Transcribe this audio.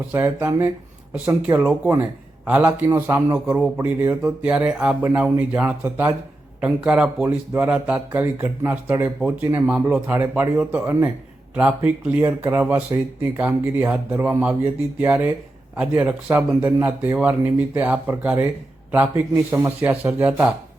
ફસાયા હતા અને અસંખ્ય લોકોને હાલાકીનો સામનો કરવો પડી રહ્યો હતો. ત્યારે આ બનાવની જાણ થતાં જ ટંકારા પોલીસ દ્વારા તાત્કાલિક ઘટના સ્થળે પહોંચીને મામલો થાળે પાડ્યો હતો અને ટ્રાફિક ક્લિયર કરાવવા સહિતની કામગીરી હાથ ધરવામાં આવી હતી. ત્યારે આજે રક્ષાબંધનના તહેવાર નિમિત્તે આ પ્રકારે ટ્રાફિકની સમસ્યા સર્જાતા.